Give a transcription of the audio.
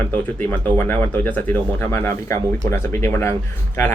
Jutimanto vaṇṇavanto yasassino, modamānā abhikkāmuṃ bhikkhūnaṃ samitiṃ vanaṃ.